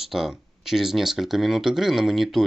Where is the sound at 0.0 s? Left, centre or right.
Centre.